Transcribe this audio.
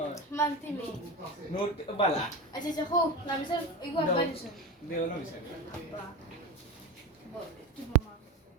মানতি মেয়ে। নোট বালা। আচ্ছা, আচ্ছা, হো, লামিসার এগু আব্বা দিছে। দেও লামিসার। আব্বা। একটু মামা।